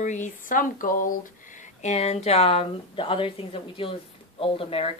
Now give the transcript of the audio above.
Some gold, and the other things that we deal with old American.